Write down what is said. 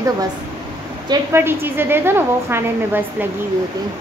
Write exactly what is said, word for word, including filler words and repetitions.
तो बस चटपटी चीज़ें दे दो ना, वो खाने में बस लगी हुई होती हैं।